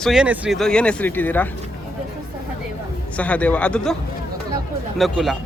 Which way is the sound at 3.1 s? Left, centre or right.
Centre.